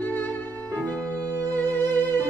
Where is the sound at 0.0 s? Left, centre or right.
Left.